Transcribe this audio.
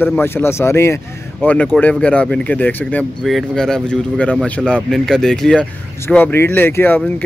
माशाल्लाह सारे हैं और नकोड़े वगैरह आप इनके देख सकते हैं, वेट वगैरह वजूद वगैरह माशाल्लाह आपने इनका देख लिया। उसके बाद ब्रीड लेके आप इनके।